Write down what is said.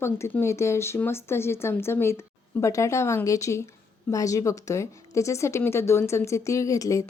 पंक्तीत मिळते अशी मस्त अशी चमचमीत बटाटा वांग्याची भाजी बघतोय. त्याच्यासाठी मी तर 2 चमचे तीळ घेतलेत.